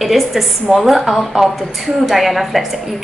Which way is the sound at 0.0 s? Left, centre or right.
Centre.